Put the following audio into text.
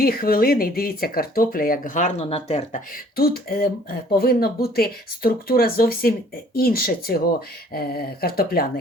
2 хвилини, і дивіться, картопля як гарно натерта. Тут повинна бути структура зовсім інша цього картопляника.